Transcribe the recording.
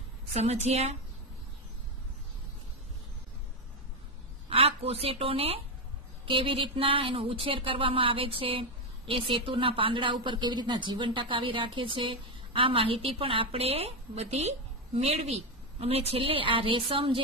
સમજ્યા? આ કોસેટોને કેવી રીતના એનો ઉછેર કરવામાં આવે છે, એ સેતુરના પાંદડા ઉપર કેવી રીતના જીવન ટકાવી રાખે છે, આ માહિતી પણ આપણે બધી મેળવી. અને છેલ્લે આ રેશમ જે